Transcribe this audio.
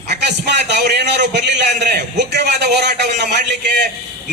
ಅಕಸ್ಮಾತ್ ಅವ್ರೇನಾದ್ರು ಬರ್ಲಿಲ್ಲ ಅಂದ್ರೆ ಉಗ್ರವಾದ ಹೋರಾಟವನ್ನ ಮಾಡ್ಲಿಕ್ಕೆ.